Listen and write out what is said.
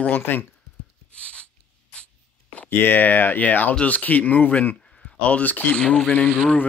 Wrong thing. Yeah, I'll just keep moving. I'll just keep moving and grooving.